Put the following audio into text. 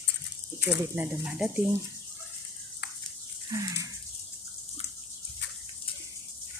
Medyo late na dumadating.